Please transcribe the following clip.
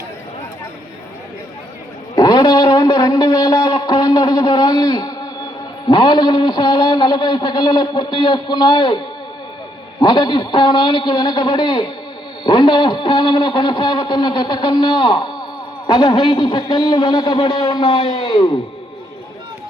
ఏడవ రౌండ్ 2100 అడుగు దూరాన్ని 4 నిమిషాల 40 సెకండ్లలో పూర్తి చేసుకున్నాయి. మొదటి స్థానానికి వెనకబడి రెండవ స్థానంలో కొనసాగుతున్న జత కన్నా 15 సెకండ్లు వెనకబడి ఉన్నాయి.